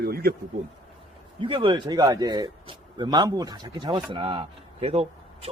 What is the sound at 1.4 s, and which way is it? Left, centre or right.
A man's voice, right.